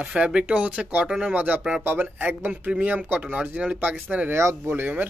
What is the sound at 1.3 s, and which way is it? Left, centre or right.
Speech, right.